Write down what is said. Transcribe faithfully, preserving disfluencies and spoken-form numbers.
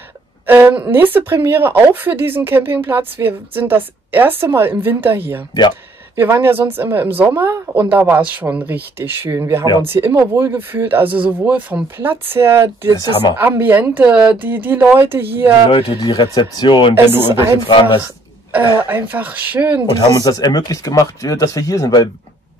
Ähm, nächste Premiere auch für diesen Campingplatz. Wir sind das erste Mal im Winter hier. Ja. Wir waren ja sonst immer im Sommer und da war es schon richtig schön. Wir haben Ja. uns hier immer wohlgefühlt, also sowohl vom Platz her, die, das Das ist Hammer. Ambiente, die, die Leute hier. Die Leute, die Rezeption, wenn du Es ist irgendwelche Fragen einfach, hast. Äh, einfach schön. Und haben uns das ermöglicht gemacht, dass wir hier sind, weil